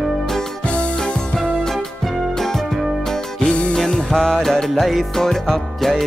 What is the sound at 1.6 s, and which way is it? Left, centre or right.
Music, centre.